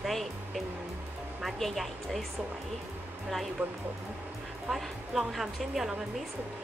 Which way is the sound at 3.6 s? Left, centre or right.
Right.